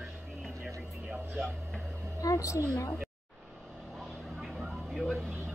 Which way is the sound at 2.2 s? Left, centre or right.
Left.